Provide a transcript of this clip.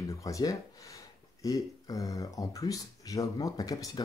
De croisière. Et en plus, j'augmente ma capacité de